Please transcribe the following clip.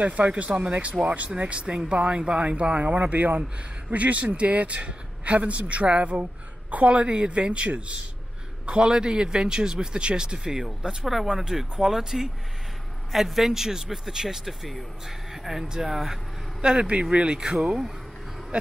Focused on the next watch, the next thing, buying, buying, buying. I want to be on reducing debt, having some travel, quality adventures. Quality adventures with the Chesterfield. That's what I want to do. Quality adventures with the Chesterfield. And that'd be really cool.